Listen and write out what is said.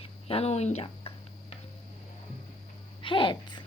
Yani oyuncak. Hat.